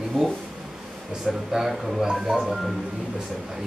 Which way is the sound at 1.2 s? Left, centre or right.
Centre.